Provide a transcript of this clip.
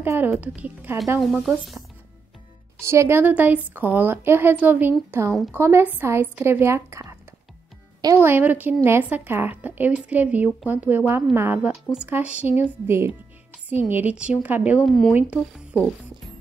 Garoto que cada uma gostava. Chegando da escola, eu resolvi então começar a escrever a carta. Eu lembro que nessa carta eu escrevi o quanto eu amava os cachinhos dele. Sim, ele tinha um cabelo muito fofo.